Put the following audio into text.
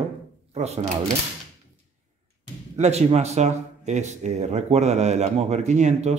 Razonable. La chimasa es, recuerda la de la Mossberg 500.